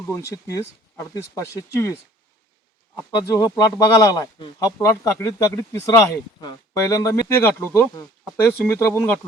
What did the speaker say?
230 38 524. आता जो हा प्लॉट बघायला लागलाय, हा प्लॉट काकडीत काकडीत तिसरा आहे. पहिल्यांदा मी ते घातलो होतो, आता हे सुमित्रा पण घातलो.